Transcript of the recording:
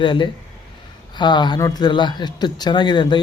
ಅಲ್ಲಿ. ನೋಡ್ತಿದ್ರಲ್ಲ ಎಷ್ಟು ಚೆನ್ನಾಗಿದೆ ಅಂತ.